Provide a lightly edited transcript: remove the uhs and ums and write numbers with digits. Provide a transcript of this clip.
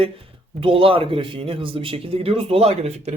Dolar grafiğine hızlı bir şekilde gidiyoruz. Dolar grafikleri.